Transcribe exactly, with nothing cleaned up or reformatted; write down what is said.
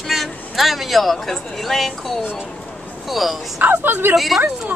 Not even y'all, cause Elaine cool. Who else? I was supposed to be the first Didi cool. one.